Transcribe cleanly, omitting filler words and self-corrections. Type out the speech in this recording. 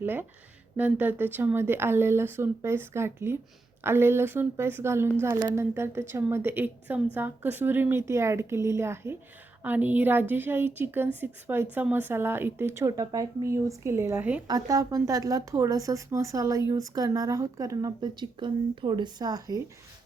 नंतर त्याच्यामध्ये आले लसूण पेस्ट घातली. आले लसूण पेस्ट घालून झाल्यानंतर त्याच्यामध्ये 1 चमचा कसुरी मेथी ॲड केलेली आहे आणि राजेशाही चिकन 65चा मसाला इथे छोटा पॅक मी यूज केलेला आहे. आता आपण त्यातला थोडासाच मसाला यूज करणार आहोत, कारण आपलं चिकन थोडंसं आहे.